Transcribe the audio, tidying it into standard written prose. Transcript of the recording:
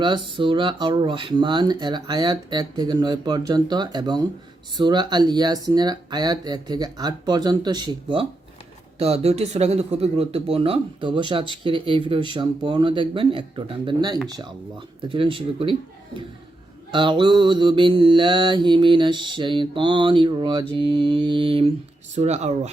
সূরা আর রহমান এর আয়াত 1 থেকে 9 পর্যন্ত এবং সূরা আল ইয়াসিনের আয়াত 1 থেকে 8 পর্যন্ত শিখব। তো দুটি সূরা কিন্তু খুবই গুরুত্বপূর্ণ। তো অবশ্যই আজকের এই ভিডিও সম্পূর্ণ দেখবেন, একটু টানবেন না ইনশাআল্লাহ। তো চলুন শুরু করি। আউযু বিল্লাহি মিনাশ শাইতানির রাজিম। সূরা আর।